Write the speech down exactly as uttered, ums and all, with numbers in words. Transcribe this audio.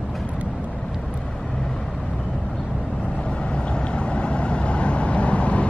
(no speech)